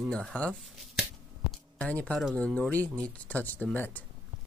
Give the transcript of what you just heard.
In a half. Tiny part of the nori need to touch the mat.